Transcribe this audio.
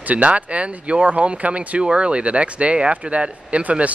To not end your homecoming too early, the next day after that infamous